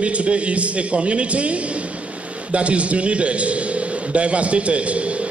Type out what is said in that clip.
Today is a community that is denuded, devastated.